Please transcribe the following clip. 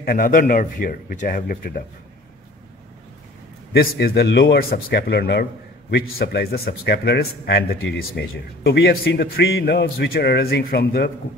Another nerve here, which I have lifted up. This is the lower subscapular nerve, which supplies the subscapularis and the teres major. So we have seen the three nerves which are arising from the